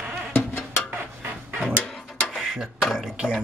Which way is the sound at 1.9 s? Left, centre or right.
Centre.